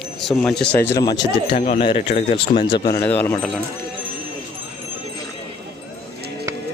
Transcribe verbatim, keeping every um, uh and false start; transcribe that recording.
So మంచి సైజులో మంచి దిట్టంగా ఉన్నాయి. రేట్ అడిగి తెలుసుకుని ఎంత చెప్తున్నారు అనేది వాళ్ళ మాటలను.